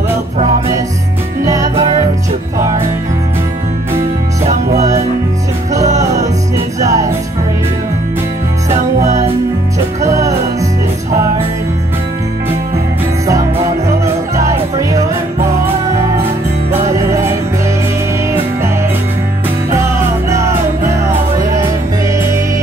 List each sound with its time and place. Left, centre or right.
1.4 s music: centre
6.8 s music: centre
8.6 s music: right
10.0 s music: centre
14.8 s music: centre
16.9 s music: centre
19.7 s music: centre